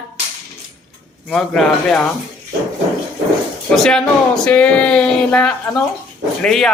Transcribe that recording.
Oh, grabe ah. O si ano, Leia.